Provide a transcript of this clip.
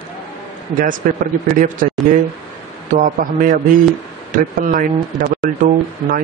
Gas paper की PDF चाहिए तो आप हमें अभी 99922 9।